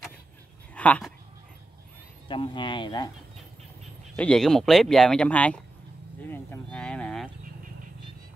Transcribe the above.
Hả? 120 đó. Cái gì cứ một clip về 120. Clip 120 nè.